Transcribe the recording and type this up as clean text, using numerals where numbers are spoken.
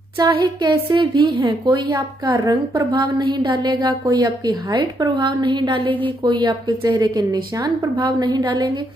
चाहे कैसे भी हैं, कोई आपका रंग प्रभाव नहीं डालेगा, कोई आपकी हाइट प्रभाव नहीं डालेगी, कोई आपके चेहरे के निशान प्रभाव नहीं डालेंगे।